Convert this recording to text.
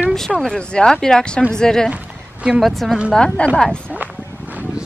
Yürümüş oluruz ya bir akşam üzeri gün batımında. Ne dersin?